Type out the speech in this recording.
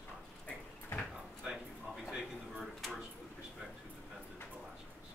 Time. Thank you. Thank you. I'll be taking the verdict first with respect to defendant Velasquez.